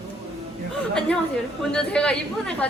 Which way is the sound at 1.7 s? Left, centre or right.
Centre.